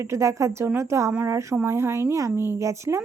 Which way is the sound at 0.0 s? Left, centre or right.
Right.